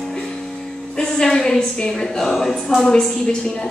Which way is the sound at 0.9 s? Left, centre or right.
Centre.